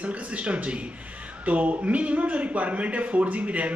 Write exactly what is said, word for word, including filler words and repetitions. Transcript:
का सिस्टम चाहिए। तो मिनिमम जो रिक्वायरमेंट है four G B RAM.